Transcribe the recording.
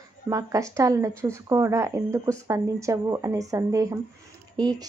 మా కష్టాలను చూసి కూడా ఎందుకు స్పందించవు అనే సందేహం ఈ.